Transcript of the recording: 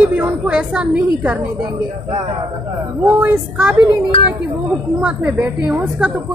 भी उनको ऐसा नहीं करने देंगे। वो इस काबिल ही नहीं है कि वो हुकूमत में बैठे हों, उसका तो कोई।